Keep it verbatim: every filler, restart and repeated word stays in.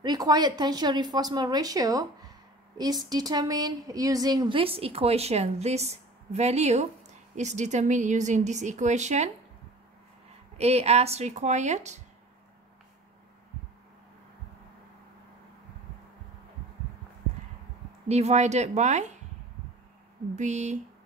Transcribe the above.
Required tensile reinforcement ratio is determined using this equation. This value is determined using this equation, A S required divided by B.